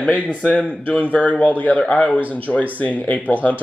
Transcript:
Made in Sin doing very well together. I always enjoy seeing April Hunter.